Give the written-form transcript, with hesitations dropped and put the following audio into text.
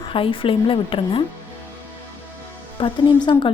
High ஃப்ளேமில் விட்டுருங்க. 10 நிமிஷம்.